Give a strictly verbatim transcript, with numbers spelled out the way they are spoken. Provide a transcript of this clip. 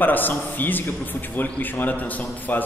Preparação física para o futebol que me chamaram a atenção que tu faz.